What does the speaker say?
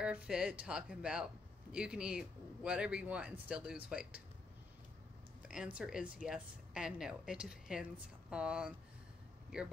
BarraFit talking about you can eat whatever you want and still lose weight. The answer is yes and no. It depends on your